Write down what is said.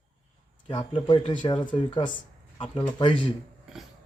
की आपल्या पैठण शहराचा विकास आपल्याला पाहिजे.